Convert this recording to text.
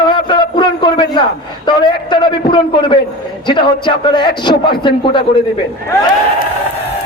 হয় আপনারা পূরণ করবেন না, তাহলে একটা দাবি পূরণ করবেন, যেটা হচ্ছে আপনারা 100% কোটা করে দিবেন।